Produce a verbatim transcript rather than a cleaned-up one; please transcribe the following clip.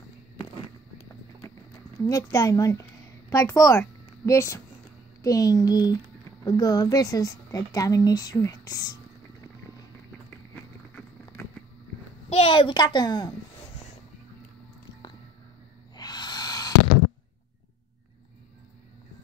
Next time on part four, this thingy will go versus the Dominus Rex. Yeah, we got them.